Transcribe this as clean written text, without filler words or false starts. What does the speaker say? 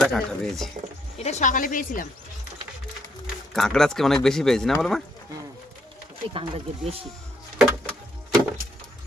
কাঁকড়া পেয়েছি। এটা সকালে পেয়েছিলাম। কাঁকড়া আজকে অনেক বেশি পেয়েছি না বলো মা? হ্যাঁ, এই কাঁকড়াকে বেশি।